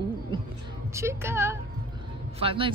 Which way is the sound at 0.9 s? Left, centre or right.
Centre.